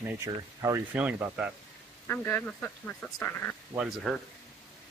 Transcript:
Nature. How are you feeling about that? I'm good. My foot's starting to hurt. Why does it hurt?